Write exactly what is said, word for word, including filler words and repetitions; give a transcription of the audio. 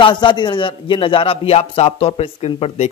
साथ साथ ये नज़ारा भी आप साफ तौर पर स्क्रीन पर देख।